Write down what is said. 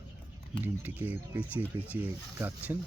ডিমটিকে পেঁচিয়ে পেঁচিয়ে গাচ্ছেন।